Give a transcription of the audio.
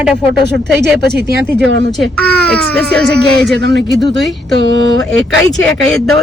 માટે ફોટોશૂટ થઈ જાય પછી ત્યાંથી જવાનું છે એક સ્પેશિયલ જગ્યાએ, જે તમને કીધું હતું ઈ. તો એ કઈ છે એ કઈ જ દઉં.